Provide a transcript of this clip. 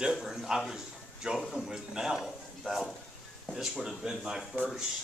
Different. I was joking with Mel about this would have been my first.